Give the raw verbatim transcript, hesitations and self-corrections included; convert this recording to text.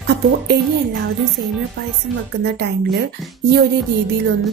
അപ്പോൾ ഇനി എല്ലാവരും സേമിയ പായസം വെക്കുന്ന ടൈമിൽ ഈ ഒരു രീതിയിലൊന്ന്